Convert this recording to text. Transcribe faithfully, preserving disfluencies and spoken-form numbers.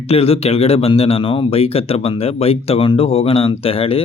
ಮೆಟ್ಲಿಳಿದು ಕೆಳಗಡೆ ಬಂದೆ ನಾನು, ಬೈಕ್ ಹತ್ರ ಬಂದೆ. ಬೈಕ್ ತಗೊಂಡು ಹೋಗೋಣ ಅಂತ ಹೇಳಿ.